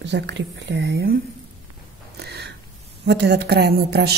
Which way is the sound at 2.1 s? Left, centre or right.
Right.